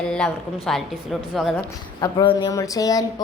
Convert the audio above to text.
എല്ലാവർക്കും സാൽറ്റീസിലോട്ട് സ്വാഗതം. അപ്പോൾ നമ്മൾ ചെയ്യാൻ